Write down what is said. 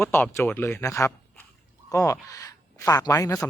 ตอบโจทย์เลยนะครับ ก็ ฝากไว้นะสำ